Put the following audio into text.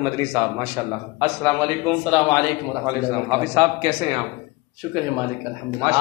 मदनी साहब माशाअल्लाह। अस्सलाम वालेकुम। अस्सलाम वालेकुम। वालेकुम। हाफिज़ साहब कैसे हैं आप? शुक्र है मालिक, अल्हम्दुलिल्लाह।